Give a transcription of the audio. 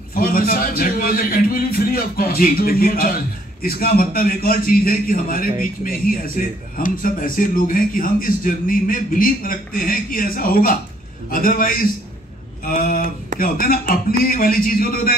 For research, it will be free of cost. जी, देखिए, इसका मतलब एक और चीज है कि हमारे बीच में ही ऐसे हम सब ऐसे लोग हैं कि हम इस जर्नी में बिलीव रखते हैं कि ऐसा होगा। अदरवाइज क्या होता है ना, अपनी वाली चीज को तो होता है।